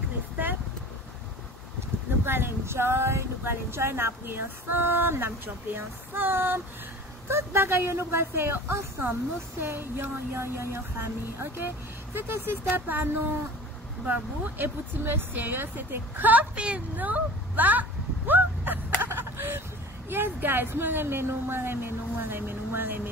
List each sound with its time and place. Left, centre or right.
2.2 s speech: right
15.3 s a sound: right
20.1 s speech: right